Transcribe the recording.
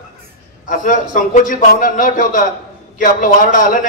असं संकुचित भावना न ठेवता की आपलं वार्ड आलं नाही.